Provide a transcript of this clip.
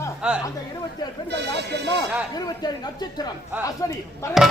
அந்த 27 பெண்கள் யார் தெரியுமா? 27 நட்சத்திரம். அஸ்வனி.